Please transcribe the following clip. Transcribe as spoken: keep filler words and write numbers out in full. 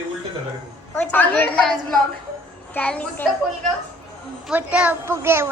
चालू आहे खरंच ब्लॉग. चालू. फुल ग. पुत फुगे.